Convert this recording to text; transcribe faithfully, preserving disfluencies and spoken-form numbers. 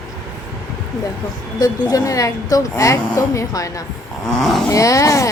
দেখো, ওদের দুজনের একদম একদম এ হয় না। হ্যাঁ।